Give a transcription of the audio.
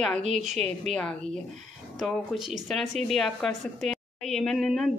आ गई, एक शेप भी आ गई है। तो कुछ इस तरह से भी आप कर सकते हैं। ये मैंने ना।